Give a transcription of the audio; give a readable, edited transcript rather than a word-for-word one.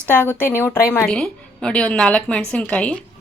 ಇಷ್ಟ ಆಗುತ್ತೆ, ನೀವು ಟ್ರೈ ಮಾಡಿ. ನೋಡಿ, ಒಂದು 4 ಮೆಣಸಿನ್ಕಾಯಿ.